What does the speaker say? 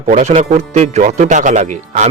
পড়াশোনা করতে যত টাকা লাগে।